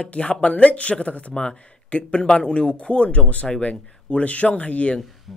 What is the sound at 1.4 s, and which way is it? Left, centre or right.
Speech, left.